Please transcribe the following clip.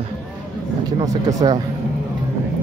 Aquí no sé qué sea.